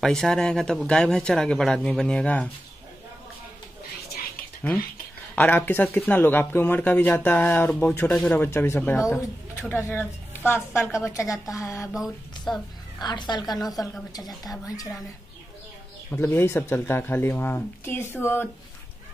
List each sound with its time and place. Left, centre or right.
0.0 s speech: centre
5.3 s speech: left
8.1 s speech: centre
8.5 s a woman's voice: left
11.9 s a sound: centre
13.0 s a woman's voice: left
13.8 s a woman's voice: left
16.1 s speech: left